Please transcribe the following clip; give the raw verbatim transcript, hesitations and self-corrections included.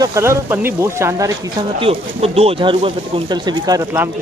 Colour और पन्नी बहुत शानदार है किसान साथियों, तो दो हजार रुपये प्रति क्विंटल से बिका रतलाम।